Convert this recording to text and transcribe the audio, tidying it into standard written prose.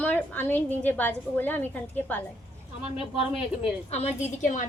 আমি নিজে বাঁচবো বলে আমি এখান থেকে পালাই। আমার মেয়ে, বড় মেয়েকে মেরেছে। আমার দিদিকে মার।